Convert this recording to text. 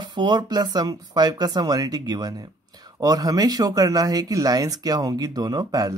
4 plus 5 का सम 180 given है और हमें शो करना है कि लाइंस क्या होंगी, दोनों पैरेलल।